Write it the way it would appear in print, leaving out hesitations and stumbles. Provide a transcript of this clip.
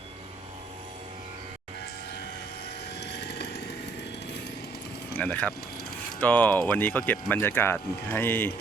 นั่นนะครับ ก็วันนี้ก็เก็บบรรยากาศให้